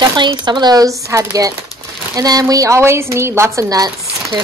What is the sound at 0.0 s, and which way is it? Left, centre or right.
Speech, right.